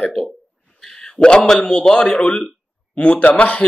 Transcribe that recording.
है। तो वो अम्मल मुदारिउल मुतमहिल।